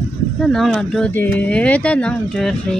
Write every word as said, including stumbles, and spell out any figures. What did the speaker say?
다 낭 도 다 낭 도.